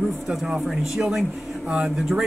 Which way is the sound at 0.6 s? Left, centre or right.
Centre.